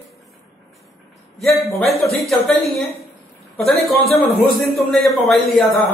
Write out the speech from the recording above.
ये मोबाइल तो ठीक चलता ही नहीं है, पता नहीं कौन से मनहूस दिन तुमने ये मोबाइल लिया था।